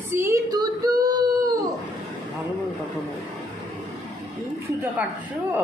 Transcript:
C Tutu. ভালো করে কথা বল। তুমি সুতা কাটছো?